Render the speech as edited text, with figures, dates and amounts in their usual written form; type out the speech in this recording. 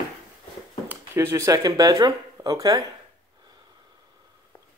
Here's your second bedroom, okay?